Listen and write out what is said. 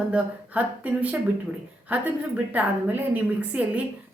ಒಂದು 10 ನಿಮಿಷ ಬಿಟ್ಬಿಡಿ. 10 ನಿಮಿಷ ಬಿಟ್ಟಾದಮೇಲೆ ನೀವು ಮಿಕ್ಸಿಯಲ್ಲಿ.